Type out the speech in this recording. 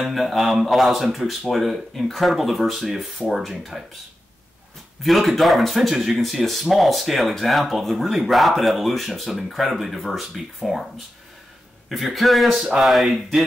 Allows them to exploit an incredible diversity of foraging types. If you look at Darwin's finches, you can see a small-scale example of the really rapid evolution of some incredibly diverse beak forms. If you're curious, I did